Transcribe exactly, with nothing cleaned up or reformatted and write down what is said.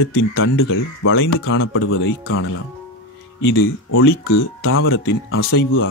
தண்டுகள் வளைந்து காணப்படுவதை காணலாம். இது ஒளிக்கு தாவரத்தின் அசைவு.